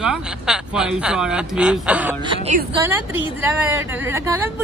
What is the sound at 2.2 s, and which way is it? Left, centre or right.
Speech, right.